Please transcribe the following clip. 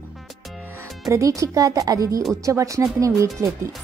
പ്രതീക്ഷിക്കാത്ത അതിഥി ഉച്ചഭക്ഷണത്തിന് വീട്ടിലെത്തി.